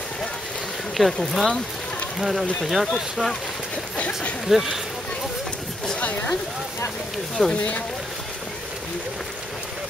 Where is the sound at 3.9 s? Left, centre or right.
Left.